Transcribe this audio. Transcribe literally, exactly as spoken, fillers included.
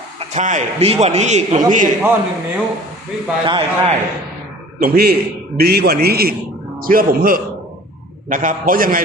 ใช่ดีกว่านี้อีกหลวงพี่ แล้วก็เปลี่ยนท่อหนึ่งนิ้ววิ่งไป ใช่ใช่ หลวงพี่ดีกว่านี้อีก เชื่อผมเถอะนะครับ เพราะยังไง